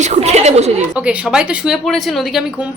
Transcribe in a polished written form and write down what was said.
Biscuit খেতে বসেছি। ওকে, সবাই তো শুয়ে পড়েছে, ওদিকে আমি ঘুম।